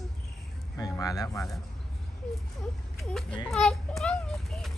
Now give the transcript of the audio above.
นี่มาแล้วมาแล้ว เย้